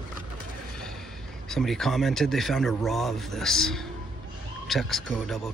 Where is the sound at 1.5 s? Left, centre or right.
Centre.